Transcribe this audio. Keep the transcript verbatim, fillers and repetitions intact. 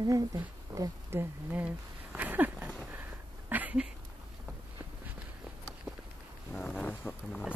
No, no, it's not coming up.